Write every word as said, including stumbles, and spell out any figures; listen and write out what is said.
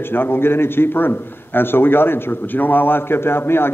You're not gonna get any cheaper. And, and so we got insurance. But you know, my wife kept after me. I